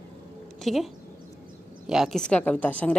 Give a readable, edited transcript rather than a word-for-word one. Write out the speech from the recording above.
ठीक है, या किसका कविता संग्रह।